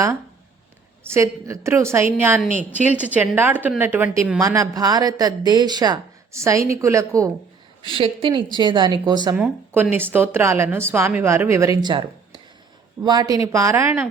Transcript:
శత్రు సైన్యాన్ని చీల్చి చెండాడుతున్నటువంటి మన భారతదేశ సైనికులకు శక్తినిచ్చేదానికోసము కొన్ని స్తోత్రాలను స్వామివారు వివరించారు. వాటిని పారాయణం.